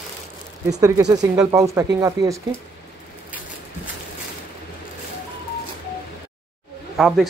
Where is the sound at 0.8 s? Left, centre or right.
Centre.